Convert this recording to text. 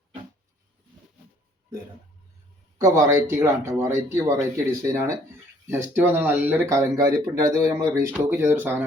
ഒക്കെ വെറൈറ്റികളാണ് കേട്ടോ. Variety variety ഡിസൈനാണ്. നെക്സ്റ്റ് വന്നാൽ നല്ലൊരു കലങ്കാരി പ്രിന്റ്. അത് നമ്മൾ റീസ്റ്റോക്ക് ചെയ്തൊരു സാധനം.